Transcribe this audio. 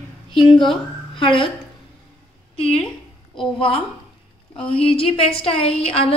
हिंग, हळद, तीळ, ओवा. ही जी पेस्ट आहे ही आलं.